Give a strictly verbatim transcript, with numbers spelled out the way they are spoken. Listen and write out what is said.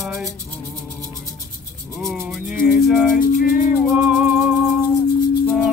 Uñillaykiwan.